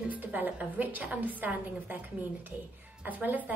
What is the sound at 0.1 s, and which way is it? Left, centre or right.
A woman's voice, right.